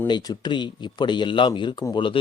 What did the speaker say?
உன்னை சுற்றி இப்படியெல்லாம் இருக்கும் பொழுது.